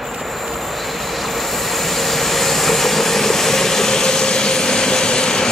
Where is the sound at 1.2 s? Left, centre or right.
Centre.